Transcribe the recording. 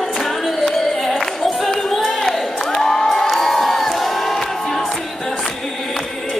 On fait du bruit. Viens.